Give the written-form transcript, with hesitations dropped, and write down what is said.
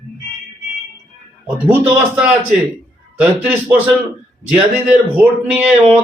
অদ্ভুত অবস্থা আছে। 33% জিহাদিদের ভোট নিয়ে।